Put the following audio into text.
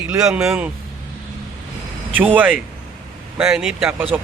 อีกเรื่องหนึ่ง ช่วย แม่งนี่จากประสบ